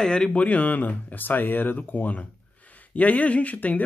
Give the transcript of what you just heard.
Era Hiboriana, essa era do Conan. E aí a gente tem